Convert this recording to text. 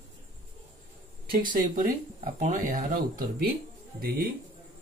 ଠିକ ସେହିପରି ଆପଣ ଏହାର ଉତ୍ତର ବି ଦେଇ।